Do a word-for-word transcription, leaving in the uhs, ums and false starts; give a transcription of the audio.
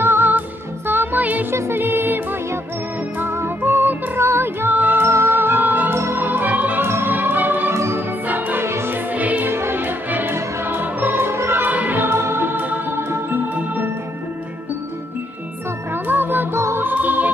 Самая счастливая в это утро я. Самая счастливая в это утро я. Собрала в ладошки я.